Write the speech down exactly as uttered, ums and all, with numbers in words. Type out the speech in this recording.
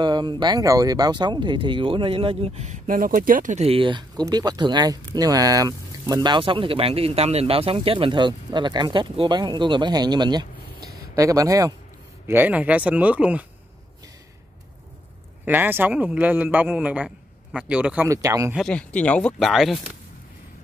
Bán rồi thì bao sống thì thì rủi nó nó nó nó có chết thì cũng biết bắt thường ai, nhưng mà mình bao sống thì các bạn cứ yên tâm, mình bao sống chết bình thường, đó là cam kết của bán của người bán hàng như mình nha. Đây các bạn thấy không, rễ này ra xanh mướt luôn nè, lá sống luôn, lên lên bông luôn nè các bạn. Mặc dù là không được trồng hết nha, chứ nhổ vứt đại thôi.